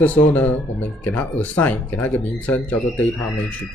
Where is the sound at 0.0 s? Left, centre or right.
Left.